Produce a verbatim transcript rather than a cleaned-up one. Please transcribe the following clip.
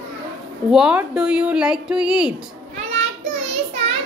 What do you like to eat? I like to eat.